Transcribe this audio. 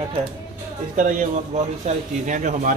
है। इस तरह ये बहुत सारी चीज़ें हैं जो हमारे।